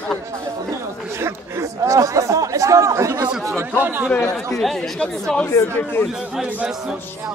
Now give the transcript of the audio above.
Ich glaube, das war Okay. Weißt du?